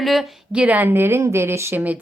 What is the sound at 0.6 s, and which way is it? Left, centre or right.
Speech, right.